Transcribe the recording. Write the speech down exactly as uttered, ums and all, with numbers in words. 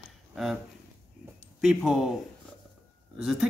Uh, people the.